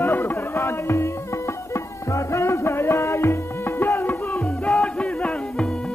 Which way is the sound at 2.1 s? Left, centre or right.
Left.